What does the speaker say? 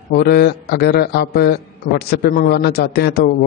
और अगर आप व्हाट्सएप पे मंगवाना चाहते हैं तो वो।